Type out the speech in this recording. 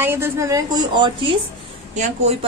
तो इसमें मैंने कोई और चीज या कोई।